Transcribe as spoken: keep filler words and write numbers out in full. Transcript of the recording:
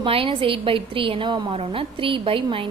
Minus eight by three என்னவா மாறும்னா three by minus.